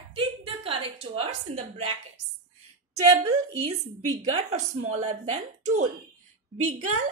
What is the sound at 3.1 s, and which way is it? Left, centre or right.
Speech, centre.